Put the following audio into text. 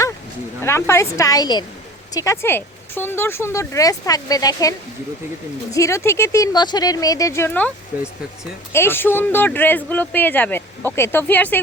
Romper স্টাইলের, ঠিক আছে? সুন্দর সুন্দর ড্রেস থাকবে দেখেন। 0 থেকে 3 বছর। 0 থেকে 3 বছরের মেয়েদের জন্য প্রাইস থাকছে এই সুন্দর ড্রেসগুলো পেয়ে যাবেন। ওকে, তো ভিউয়ার্স।